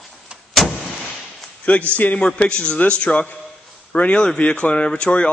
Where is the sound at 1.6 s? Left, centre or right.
Left.